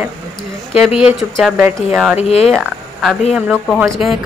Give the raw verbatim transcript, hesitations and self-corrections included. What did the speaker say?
कि अभी ये चुपचाप बैठी है। और ये अभी हम लोग पहुंच गए हैं।